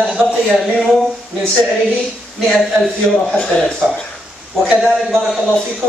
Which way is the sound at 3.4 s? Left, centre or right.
Centre.